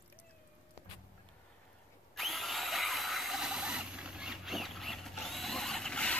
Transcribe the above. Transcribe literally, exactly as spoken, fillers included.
(no speech)